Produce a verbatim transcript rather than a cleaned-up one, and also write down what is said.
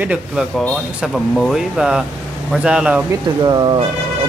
Biết được là có những sản phẩm mới và ngoài ra là biết được uh,